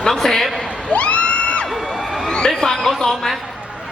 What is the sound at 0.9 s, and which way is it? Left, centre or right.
Crowd, left.